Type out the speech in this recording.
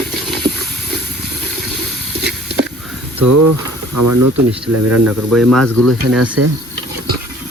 তো আমার নতুন স্টাইলে আমি রান্না করবো। এই মাছগুলো এখানে আছে।